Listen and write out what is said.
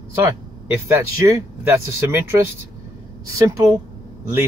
So if that's you, that's of some interest, simple, leave.